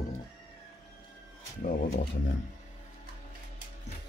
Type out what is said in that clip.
لا وضعه تمام.